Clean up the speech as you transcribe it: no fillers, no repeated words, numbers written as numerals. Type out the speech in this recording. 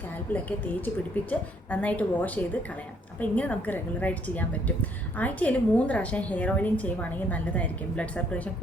സ്കാൽപ്പിലൊക്കെ തേച്ച് പിടിപ്പിച്ച് നന്നായിട്ട് വാഷ് ചെയ്ത് കളയാം. അപ്പോൾ ഇങ്ങനെ നമുക്ക് റെഗുലറായിട്ട് ചെയ്യാൻ പറ്റും. ആഴ്ചയിൽ 3 പ്രാവശ്യം ഹെയർ ഓയിലിംഗ് ചെയ്യുവാണെങ്കിൽ നല്ലതായിരിക്കും. Blood circulation.